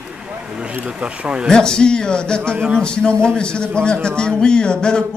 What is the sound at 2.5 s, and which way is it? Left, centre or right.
Speech, right.